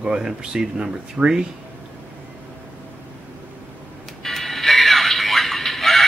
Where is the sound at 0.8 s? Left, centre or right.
Right.